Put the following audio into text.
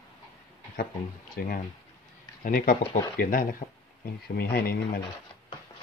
นะครับผมสวยงาม อันนี้ก็ประกบเปลี่ยนได้นะครับนี่จะมีให้ในนี้มาเลย